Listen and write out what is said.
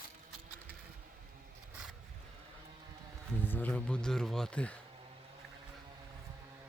Зараз буду рвати.